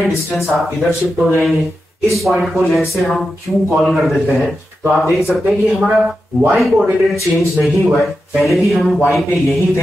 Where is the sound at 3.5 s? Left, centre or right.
Centre.